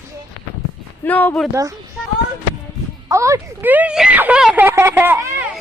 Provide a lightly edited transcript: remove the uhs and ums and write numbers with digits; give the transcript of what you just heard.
Ne o burada? Ay Gülce.